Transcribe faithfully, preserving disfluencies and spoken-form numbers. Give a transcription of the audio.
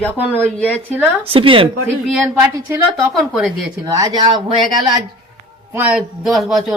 যখন ওই ইয়ে ছিল, CPM. CPM party ছিল, তখন করে দিয়েছিল। আজ আ- হয়ে গেল আজ পাঁচ- দশ বছর।